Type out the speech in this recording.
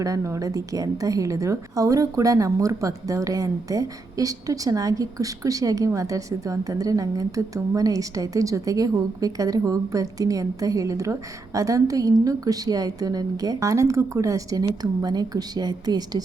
ಕೂಡ ನೋಡೋದಿಕ್ಕೆ ಅಂತ ಹೇಳಿದ್ರು. ಅವರು ಕೂಡ ನಮ್ಮೂರ ಪಕ್ಕದವರೇ ಅಂತೆ. ಎಷ್ಟು ಚೆನ್ನಾಗಿ ಖುಷಿ ಖುಷಿಯಾಗಿ ಮಾತಾಡ್ಸಿದ್ರು ಅಂತಂದರೆ ನನಗಂತೂ ತುಂಬಾ ಇಷ್ಟ ಆಯಿತು. ಜೊತೆಗೆ ಹೋಗಬೇಕಾದ್ರೆ ಹೋಗಿ ಬರ್ತೀನಿ ಅಂತ ಹೇಳಿದ್ರು. ಅದಂತೂ ಇನ್ನೂ ಖುಷಿ ಆಯಿತು ನನಗೆ. ಆನಂದ್ಗೂ ಕೂಡ ಅಷ್ಟೇ ತುಂಬಾ ಖುಷಿ ಆಯಿತು. ಎಷ್ಟು.